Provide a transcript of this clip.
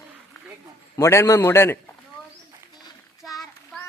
मोठ्यान म्हण, मोठ्याने. 2, 3, 4, 5.